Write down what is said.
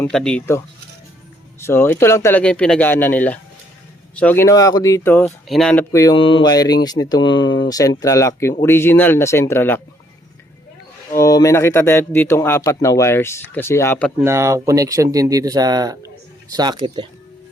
Dito. So ito lang talaga yung pinagana nila. So ginawa ko dito, hinanap ko yung wirings nitong central lock, yung original na central lock. So may nakita tayo ditong apat na wires kasi apat na connection din dito sa socket eh.